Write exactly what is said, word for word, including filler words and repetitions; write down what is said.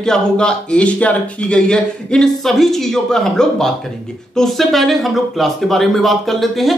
क्या होगा, एज क्या रखी गई है, इन सभी चीजों पर हम लोग बात करेंगे। तो उससे पहले हम लोग क्लास के बारे में बात कर लेते हैं।